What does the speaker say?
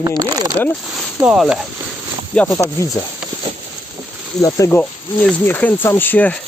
Nie jeden, no ale ja to tak widzę. I dlatego nie zniechęcam się.